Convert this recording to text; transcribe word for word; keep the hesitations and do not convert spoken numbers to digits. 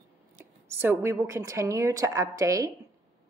So we will continue to update.